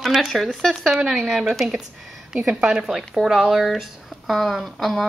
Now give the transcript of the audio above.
I'm not sure. This says $7.99, but I think you can find it for like $4 online.